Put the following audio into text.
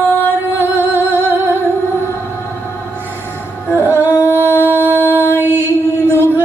Ai do.